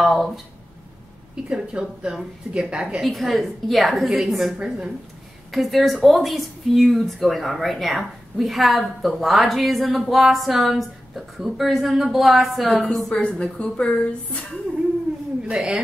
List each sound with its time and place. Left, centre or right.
0.0 s a sound: centre
1.3 s a woman's voice: centre
4.6 s a woman's voice: centre
5.5 s a woman's voice: centre
13.1 s a woman's voice: left
15.5 s a woman's voice: centre